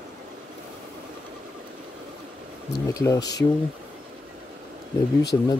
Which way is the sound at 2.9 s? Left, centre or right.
Centre.